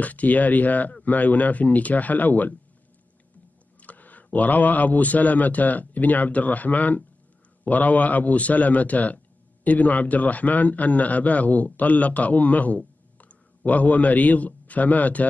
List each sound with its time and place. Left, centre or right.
0.0 s a man's voice: left
3.8 s a man's voice: left